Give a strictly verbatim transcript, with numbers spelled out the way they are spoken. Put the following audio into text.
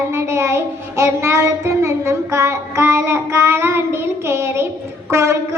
കാൽനടയായി എറണാകുളത്ത് നിന്നും കാ- കാല കാളവണ്ടിയിൽ കയറി കോഴിക്കോട്.